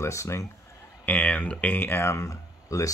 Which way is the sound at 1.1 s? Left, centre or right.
Left.